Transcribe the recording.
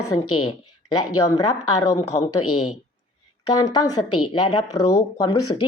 สังเกตและยอมรับอารมณ์ของตัวเอง การตั้งสติและรับรู้ความรู้สึกที่